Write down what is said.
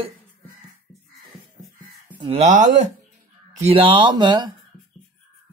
लाल किला में।